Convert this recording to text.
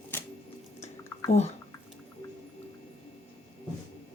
О.